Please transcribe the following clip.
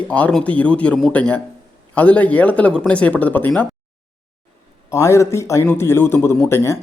621 மூட்டைங்க. அதில் ஏலத்தில் விற்பனை செய்யப்பட்டது பார்த்தீங்கன்னா 1579 மூட்டைங்க.